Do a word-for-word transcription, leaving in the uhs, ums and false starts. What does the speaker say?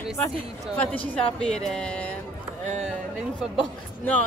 Fate, fateci sapere eh, nell'info box. No.